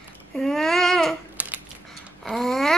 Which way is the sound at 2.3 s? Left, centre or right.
Centre.